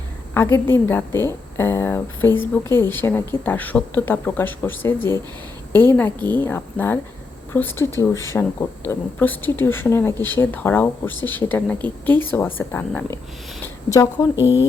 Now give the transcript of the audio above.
আগের দিন রাতে ফেসবুকে এসে নাকি তার সত্যতা প্রকাশ করছে যে এই নাকি আপনার প্রস্টিটিউশন করতো এবং প্রস্টিটিউশনে নাকি সে ধরাও পড়ছে, সেটার নাকি কেসও আছে তার নামে। যখন এই